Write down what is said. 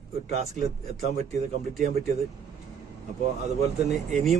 ഒരു ടാസ്കിൽ എത്താൻ പറ്റിയത്, കംപ്ലീറ്റ് ചെയ്യാൻ പറ്റിയത്. അപ്പോൾ അതുപോലെ തന്നെ ഇനിയും.